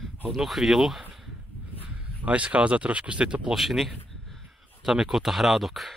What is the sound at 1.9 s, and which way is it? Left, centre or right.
Speech, right.